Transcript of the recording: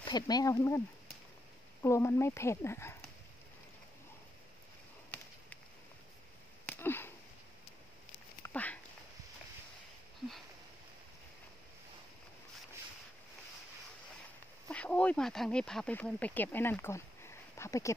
เผ็ดไหมคะเพื่อนๆ กลัวมันไม่เผ็ดนะ ไป ไป โอ้ย มาทางนี้ พาไปเพื่อนไปเก็บไอ้นั่นก่อน พาไปเก็บ